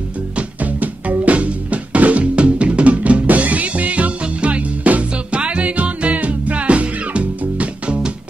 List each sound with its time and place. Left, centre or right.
0.4 s music: right